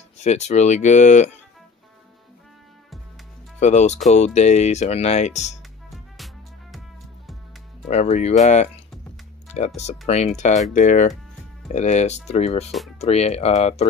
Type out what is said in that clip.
Fits really good for those cold days or nights, wherever you at. Got the Supreme tag there. It is three.